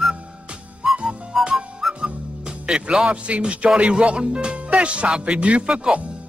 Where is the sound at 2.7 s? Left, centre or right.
Right.